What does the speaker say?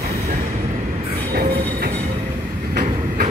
(no speech)